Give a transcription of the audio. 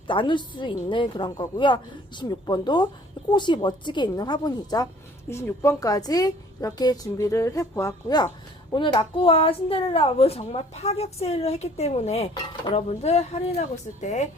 나눌 수 있는 그런 거고요. 26번도 꽃이 멋지게 있는 화분이죠. 26번까지 이렇게 준비를 해 보았고요. 오늘 라꾸와 신데렐라 화분 정말 파격 세일을 했기 때문에 여러분들 할인하고 있을 때